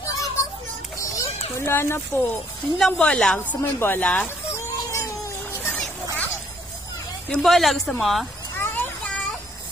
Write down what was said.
Wala na po. Yun lang bola. Gusto mo yung bola? Yung bola, gusto mo?